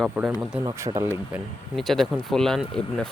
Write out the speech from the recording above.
কাপড়ের মধ্যে নকশাটা লিখবেন। নিচে দেখুন ফুলান ইবনে।